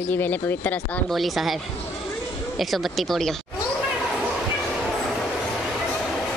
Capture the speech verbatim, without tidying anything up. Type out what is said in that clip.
जी वेले पवित्र स्थान बौली साहिब, एक सौ बत्ती पौड़ियाँ।